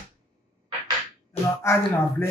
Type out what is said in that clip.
Then I'll add in our blend.